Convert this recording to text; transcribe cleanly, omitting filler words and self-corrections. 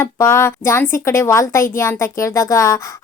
ಅಪ್ಪ ಝಾನ್ಸಿ ಕಡೆ ವಾಲ್ತಾ ಇದೆಯಾ ಅಂತ ಕೇಳಿದಾಗ.